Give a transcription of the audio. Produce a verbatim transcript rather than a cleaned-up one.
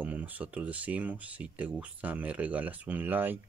Como nosotros decimos, si te gusta me regalas un like.